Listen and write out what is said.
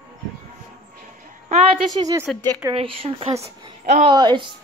This is just a decoration because, oh, it's